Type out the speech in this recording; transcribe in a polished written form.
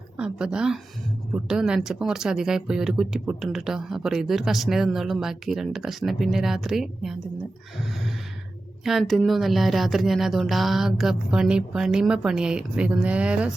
അപ്പോൾ ഇതാ പുട്ട് നനച്ചപ്പം കുറച്ച് അധികമായി പോയി. ഒരു കുറ്റി പുട്ടുണ്ട് കേട്ടോ. അപ്പോൾ ഇതൊരു കഷ്ണേ തിന്നുള്ളൂ, ബാക്കി രണ്ട് കഷ്ണം പിന്നെ രാത്രി ഞാൻ തിന്നു എന്നല്ല, രാത്രി ഞാൻ അതുകൊണ്ട് ആകെ പണിമ പണിയായി. വൈകുന്നേരം.